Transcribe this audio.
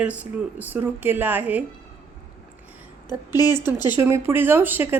सुरू सुरू केलं आहे. तर प्लीज, तुमच्याशिवाय मी पुढे जाऊच शकत.